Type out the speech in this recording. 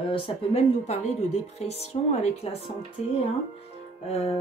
Ça peut même nous parler de dépression avec la santé, hein.